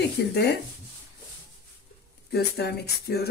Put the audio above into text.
Şekilde göstermek istiyorum.